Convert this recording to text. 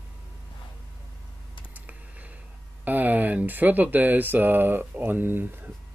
And further there is on